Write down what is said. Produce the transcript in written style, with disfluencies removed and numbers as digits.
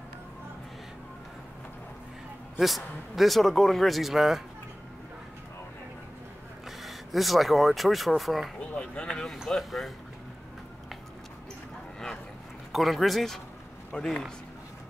This are the Golden Grizzlies, man. This is like a hard choice for a front. Well, like none of them left, bro. Golden Grizzlies? Or these?